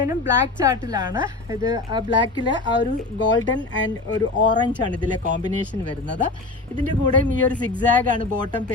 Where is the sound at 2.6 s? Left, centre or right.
Left.